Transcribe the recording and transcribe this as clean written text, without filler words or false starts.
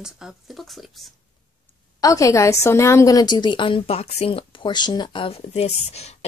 Of the book sleeves. Okay guys, so now I'm going to do the unboxing portion of this.